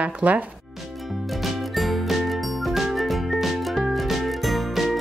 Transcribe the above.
Back left.